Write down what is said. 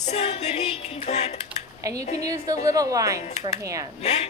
So good he can clap. And you can use the little lines for hands.